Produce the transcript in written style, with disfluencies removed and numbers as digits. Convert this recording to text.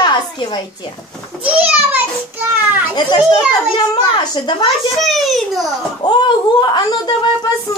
Вытаскивайте. Девочка! Это что-то для Маши. Давайте. Машину! Ого, а ну давай посмотрим.